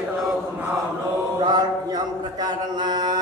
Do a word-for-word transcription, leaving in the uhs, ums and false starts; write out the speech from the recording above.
ដល់ខ្ញុំប្រកាសណា។